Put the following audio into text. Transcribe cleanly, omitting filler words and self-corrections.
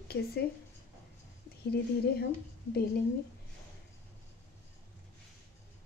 कैसे धीरे धीरे हम बेलेंगे।